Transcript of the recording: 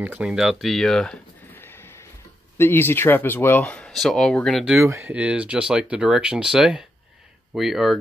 And cleaned out the EZTrap as well. So all we're going to do is, just like the directions say, we are